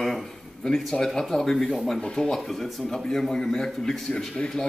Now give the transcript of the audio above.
Wenn ich Zeit hatte, habe ich mich auf mein Motorrad gesetzt und habe irgendwann gemerkt, du liegst hier in Schräglage.